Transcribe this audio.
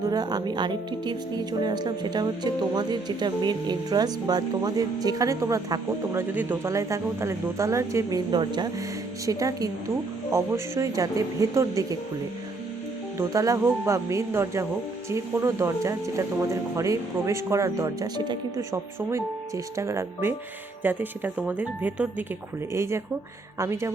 বন্ধুরা, আমি আরেকটি টিপস নিয়ে চলে আসলাম, সেটা হচ্ছে তোমাদের যেটা মেন এন্ট্রান্স বা তোমাদের যেখানে তোমরা থাকো, তোমরা যদি দোতলায় থাকো তাহলে দোতলার যে মেন দরজা সেটা কিন্তু অবশ্যই যাতে ভেতর দিকে খুলে। দোতলা হোক বা মেন দরজা হোক, যে কোনো দরজা যেটা তোমাদের ঘরে প্রবেশ করার দরজা, সেটা কিন্তু সবসময় চেষ্টা রাখবে যাতে সেটা তোমাদের ভেতর দিকে খুলে। এই দেখো, আমি যেমন।